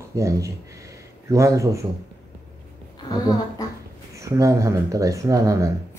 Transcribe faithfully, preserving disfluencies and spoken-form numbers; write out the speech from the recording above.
그게 아니지. 유한소수. 아, 맞다. 순환하는, 따라해. 순환하는.